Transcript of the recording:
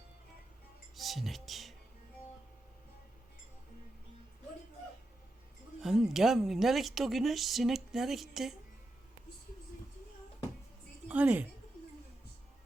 Sinek. Hani gel, nereye gitti o güneş? Sinek nereye gitti? Hani?